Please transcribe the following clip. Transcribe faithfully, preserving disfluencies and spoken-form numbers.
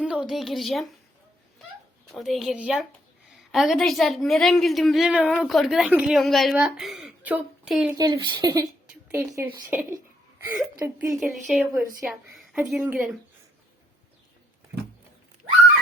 Şimdi odaya gireceğim. Odaya gireceğim. Arkadaşlar, neden güldüm bilemiyorum ama korkudan gülüyorum galiba. Çok tehlikeli bir şey. Çok tehlikeli bir şey. Çok tehlikeli bir şey yapıyoruz şu an. Hadi gelin girelim.